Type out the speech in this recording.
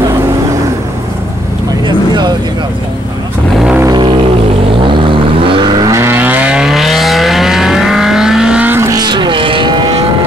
呢個點解？